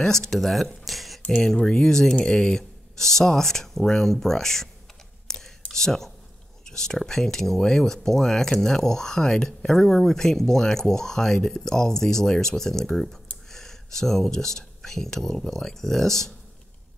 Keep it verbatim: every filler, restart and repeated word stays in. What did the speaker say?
Mask to that, and we're using a soft round brush. So just start painting away with black, and that will hide, everywhere we paint black will hide all of these layers within the group. So we'll just paint a little bit like this.